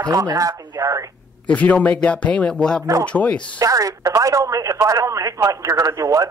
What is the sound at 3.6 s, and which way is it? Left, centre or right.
A man's voice, right.